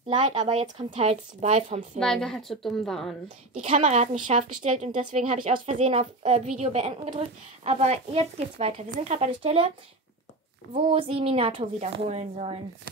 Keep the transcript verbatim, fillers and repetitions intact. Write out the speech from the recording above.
Leid, aber jetzt kommt Teil zwei vom Film. Weil wir halt so dumm waren. Die Kamera hat nicht scharf gestellt und deswegen habe ich aus Versehen auf äh, Video beenden gedrückt. Aber jetzt geht's weiter. Wir sind gerade bei der Stelle, wo sie Minato wiederholen sollen.